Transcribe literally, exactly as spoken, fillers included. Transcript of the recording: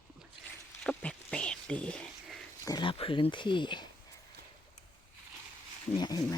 ก็แปลกๆดี แต่ละพื้นที่ เนี่ยเห็นไหม